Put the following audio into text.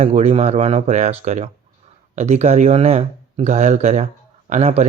ગોળી મારવાનો પ્રયાસ કર્યો, અધિકારીઓને ઘાયલ કર્યા. આના.